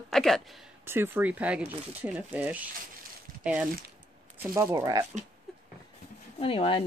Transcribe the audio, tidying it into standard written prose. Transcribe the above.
I got 2 free packages of tuna fish and some bubble wrap. Anyway, I